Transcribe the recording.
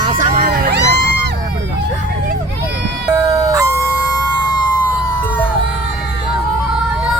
സമാധാനപ്പെടുക.